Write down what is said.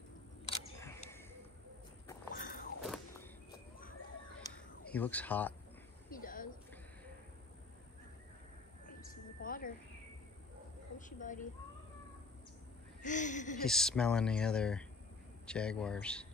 He looks hot. He does. Need some water. Don't you, buddy? He's smelling the other jaguars.